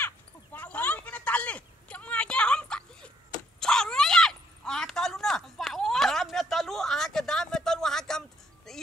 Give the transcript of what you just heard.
तल्ली कि नहीं तल्ली? के मागे हम छोड़ू ना यार। अहाँ तलू ना। दाम में तलू, अहाँ के दाम में तलू, अहाँ के हम।